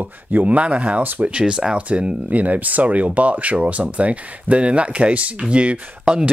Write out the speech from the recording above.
your manor house, which is out in, you know, Surrey or Berkshire or something, then in that case you undo